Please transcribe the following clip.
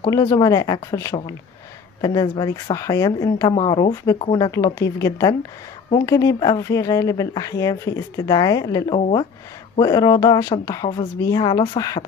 كل زملائك في الشغل. بالنسبة ليك صحيا، انت معروف بكونك لطيف جدا، ممكن يبقى في غالب الأحيان في استدعاء للقوة وإرادة عشان تحافظ بيها على صحتك.